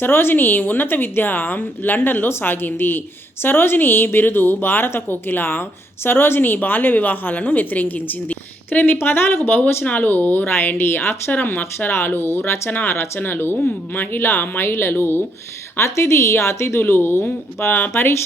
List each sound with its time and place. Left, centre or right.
0.0 s a woman's voice: left
15.8 s a woman's voice: left
16.8 s a woman's voice: left
17.9 s a woman's voice: left